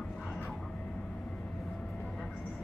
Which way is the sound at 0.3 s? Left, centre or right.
Centre.